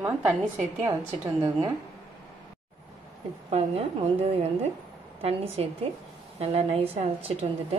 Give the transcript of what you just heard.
தண்ணி சேர்த்து அரைச்சிட்டு வந்துடுங்க. இப்போ பாருங்க, முந்திரி வந்து தண்ணி சேர்த்து நல்லா நைஸாக அரைச்சிட்டு வந்துட்டு.